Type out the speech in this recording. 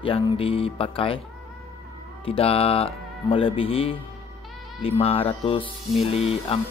yang dipakai, tidak melebihi 500 mA.